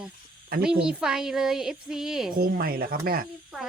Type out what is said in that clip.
อันนี้ ไม่มีไฟเลย FC ภูมิใหม่เหรอครับแม่ ไฟ